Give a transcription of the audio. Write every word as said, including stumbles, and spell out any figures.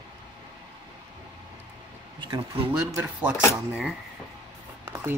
I'm just gonna put a little bit of flux on there. Clean.